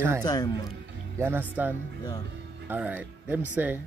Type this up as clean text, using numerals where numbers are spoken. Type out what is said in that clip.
Time. Time, man. You understand? Yeah. Alright. Dem seh